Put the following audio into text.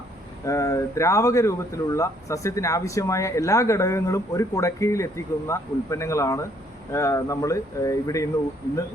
ദ്രാവക രൂപത്തിലുള്ള സസ്യത്തിന് ആവശ്യമായ എല്ലാ ഘടകങ്ങളും ഒരു കുടക്കീഴിൽ എത്തിക്കുന്ന ഉൽപ്പന്നങ്ങളാണ് നമ്മൾ ഇവിടെ ഇന്ന്.